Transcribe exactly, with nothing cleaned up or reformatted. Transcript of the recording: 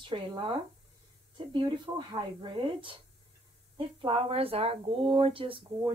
Estrela. It's a beautiful hybrid. The flowers are gorgeous, gorgeous.